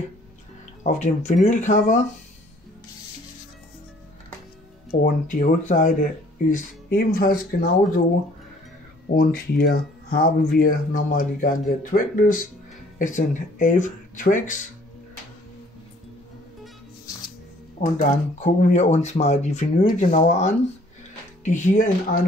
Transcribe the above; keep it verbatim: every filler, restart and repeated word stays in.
Auf dem Vinylcover. Und die Rückseite ist ebenfalls genauso. Und hier haben wir nochmal die ganze Tracklist. Es sind elf Tracks. Und dann gucken wir uns mal die Vinyl genauer an, die hier in einer